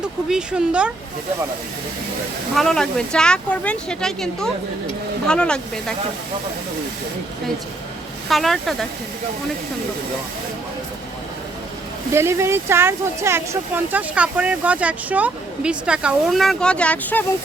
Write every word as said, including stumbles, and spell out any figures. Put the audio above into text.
খুবই সুন্দর, ভালো লাগবে। যা করবেন সেটাই কিন্তু ভালো লাগবে। দেখেন, এই যে কালারটা দেখেন, অনেক সুন্দর। ডেলিভারি চার্জ হচ্ছে একশো পঞ্চাশ, কাপড়ের গজ একশো বিশ টাকা, ওড়নার গজ একশো এবং।